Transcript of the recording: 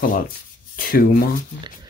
Hold on. 2 manga.